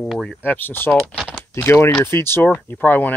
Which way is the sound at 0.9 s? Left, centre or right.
Centre.